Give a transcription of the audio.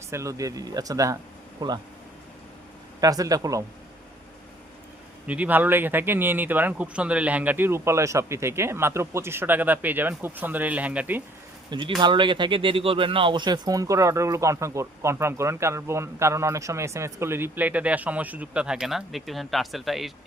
টার্সেলও দিয়ে দিবি। আচ্ছা দেখা, খোলা টার্সেলটা খোলাও। যদি ভালো লেগে থাকে নিয়ে নিতে পারেন খুব সুন্দর এই লেহেঙ্গাটি রূপালয় শপটি থেকে মাত্র 2500 টাকা দা পেয়ে যাবেন খুব সুন্দর এই লেহেঙ্গাটি। যদি ভালো লেগে থাকে দেরি করবেন না, অবশ্যই ফোন করে অর্ডারগুলো কনফার্ম করবেন, কারণ অনেক সময় SMS করলে রিপ্লাইটা দেওয়ার সময় সুযোগটা থাকে না। দেখতে পাচ্ছেন টার্সেলটা।